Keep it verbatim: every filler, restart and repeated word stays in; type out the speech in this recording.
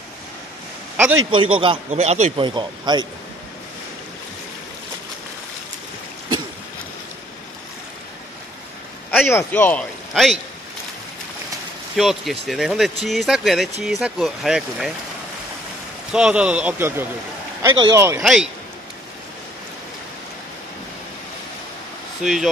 あと一本行こうか。ごめん、あと一本行こう。はい。はい、いきます。よーい。はい。気をつけしてね。ほんで、小さくやね。小さく、早くね。そうそうそう。オッケーオッケーオッケーオッケー。はい、こう、よーい。はい。水上。